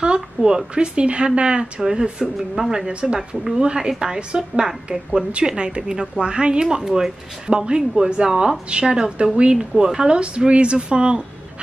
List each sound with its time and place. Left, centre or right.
0.0 s speech: right
2.9 s speech: right
3.2 s speech: centre
10.1 s speech: right